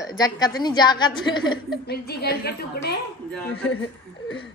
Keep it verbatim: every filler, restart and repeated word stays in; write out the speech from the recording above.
जक्कत नहीं जाकत। मेरे जिगर के टुकड़े।